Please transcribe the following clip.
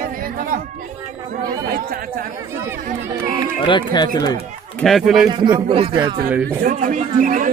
अरे खींच ले, खींच ले, इसने बहुत खींच ले। जो अभी जूनियर।